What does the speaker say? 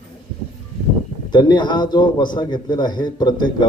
त्यांनी हा जो वसा घेतलेला आहे प्रत्येक गाव.